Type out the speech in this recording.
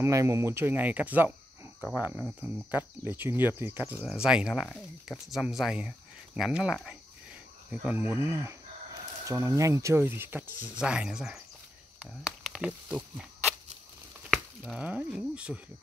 Hôm nay mà muốn chơi ngay cắt rộng, các bạn cắt để chuyên nghiệp thì cắt dày nó lại, cắt răm dày ngắn nó lại. Thế còn muốn cho nó nhanh chơi thì cắt dài nó ra. Đấy, tiếp tục này. Đấy, úi giời.